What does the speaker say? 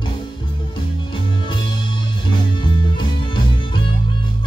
(no speech)